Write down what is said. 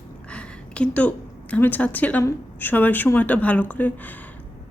কিন্তু আমি চাচ্ছিলাম সবাই সময়টা ভালো করে।